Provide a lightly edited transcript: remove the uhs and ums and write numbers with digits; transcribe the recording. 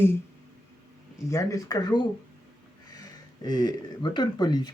Я не скажу. Батон Поліський.